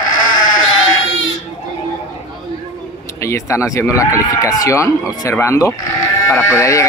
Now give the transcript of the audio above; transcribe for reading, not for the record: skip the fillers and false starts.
Ahí están haciendo la calificación, observando para poder llegar.